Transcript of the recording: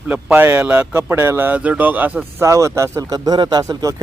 आपल्या पायाला, कपड्याला जर डॉग असं चावत असेल का धरत असेल किंवा.